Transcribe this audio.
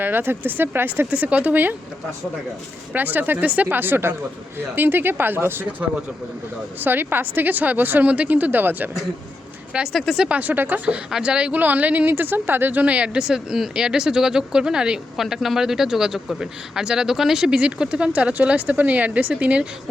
থাকতেছে, প্রাইস থাকতেছে কত ভাইয়া? এটা 500 টাকা। প্রাইসটা থাকতেছে 500 টাকা। 3 থেকে 5 বছর। 5 থেকে 6 বছর পর্যন্ত দেওয়া যাবে। সরি, 5 থেকে 6 বছরের মধ্যে কিন্তু দেওয়া যাবে। প্রাইস থাকতেছে 500 টাকা। আর যারা এগুলো অনলাইনে নিতে চান তাদের জন্য এই অ্যাড্রেসে যোগাযোগ করবেন আর এই কন্ট্যাক্ট নাম্বারে দুইটা যোগাযোগ করবেন। আর যারা দোকানে এসে ভিজিট করতে পান তারা চলে আসতে পারেন এই অ্যাড্রেসে, 3-এর।